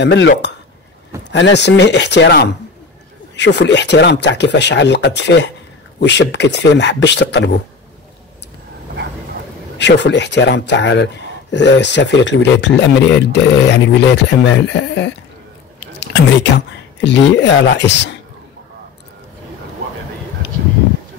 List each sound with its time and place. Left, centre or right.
0.0 s speech: left
9.8 s speech: left